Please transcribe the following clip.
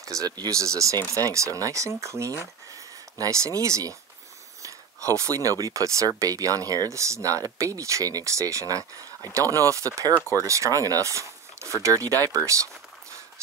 Because it uses the same thing. So nice and clean, nice and easy. Hopefully nobody puts their baby on here. This is not a baby changing station. I don't know if the paracord is strong enough for dirty diapers.